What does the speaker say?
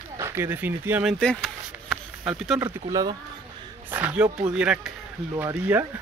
Que definitivamente al pitón reticulado, si yo pudiera, lo haría.